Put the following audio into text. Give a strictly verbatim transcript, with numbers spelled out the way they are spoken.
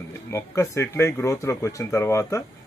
మొక్క సెటిల్ అయ్యి గ్రోత్లోకి వచ్చిన తర్వాత.